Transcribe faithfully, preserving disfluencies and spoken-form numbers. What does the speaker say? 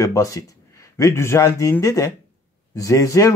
Ve basit. Ve düzeldiğinde de Z Z.